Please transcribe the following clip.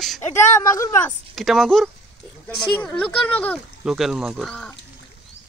এটা মাগুর মাছ। কিটা মাগুর? লোকাল মাগুর। লোকাল মাগুর।